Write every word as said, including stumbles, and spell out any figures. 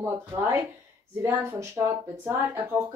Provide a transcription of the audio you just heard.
Nummer drei, sie werden vom Staat bezahlt. Er braucht